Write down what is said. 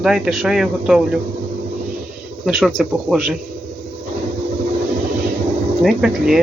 Дайте, що я готовлю? На що це похоже? Не котлет.